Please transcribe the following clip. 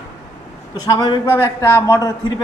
তো স্বাভাবিকভাবে একটা মোটর থ্রি।